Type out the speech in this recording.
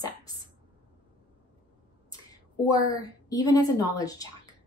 Or even as a knowledge check.